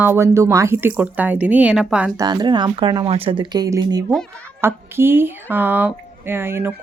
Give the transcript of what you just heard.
ಒಂದು ಮಾಹಿತಿ ಕೊಡ್ತಾ ಇದ್ದೀನಿ. ಏನಪ್ಪ ಅಂತ ಅಂದರೆ, ನಾಮಕರಣ ಮಾಡಿಸೋದಕ್ಕೆ ಇಲ್ಲಿ ನೀವು ಅಕ್ಕಿ ಏನು.